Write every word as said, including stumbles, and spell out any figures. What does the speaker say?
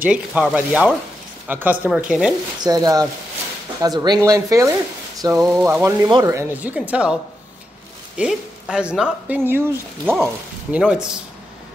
Jake, Power by the Hour. A customer came in, said, uh, has a ring land failure, so I want a new motor. And as you can tell, it has not been used long. You know, it's